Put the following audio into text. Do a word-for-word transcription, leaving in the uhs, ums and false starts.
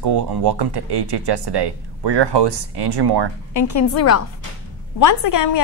School and welcome to H H S Today. We're your hosts, Andrew Moore and Kinsley Ralph. Once again, we